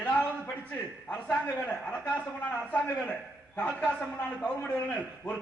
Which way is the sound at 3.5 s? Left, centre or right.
Centre.